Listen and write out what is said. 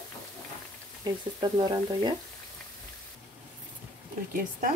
Ahí se están dorando ya. Aquí está.